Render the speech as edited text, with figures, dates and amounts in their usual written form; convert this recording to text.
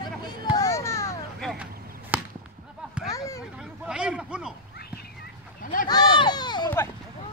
Ahí, uno.